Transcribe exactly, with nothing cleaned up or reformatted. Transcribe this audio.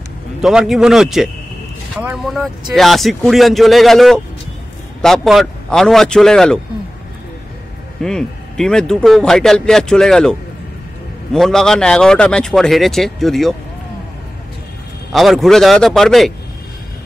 তোমার কি মনে হচ্ছে? আমার মনে হচ্ছে যে আশিক কুরিয়ান চলে গেল, তারপর আনোয়ার চলে গেল, হুম টিমের দুটো ভাইটাল প্লেয়ার চলে গেল। মোহনবাগান এগারোটা ম্যাচ পর হেরেছে যদিও, আবার ঘুরে দাঁড়াতে পারবে?